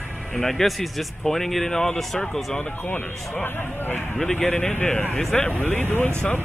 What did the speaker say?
And I guess he's just pointing it in all the circles on the corners. Oh, like really getting in there. Is that really doing something?